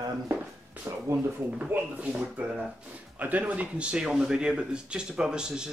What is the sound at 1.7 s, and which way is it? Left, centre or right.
Speech, centre.